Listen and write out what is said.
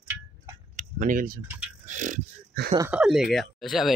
Money गली ले गया।